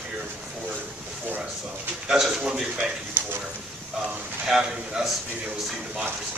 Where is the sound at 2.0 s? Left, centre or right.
Centre.